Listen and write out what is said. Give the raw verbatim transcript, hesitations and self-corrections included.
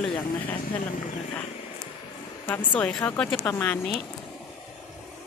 เหลืองนะคะ เพื่อนลองดูนะคะ ความสวยเขาก็จะประมาณนี้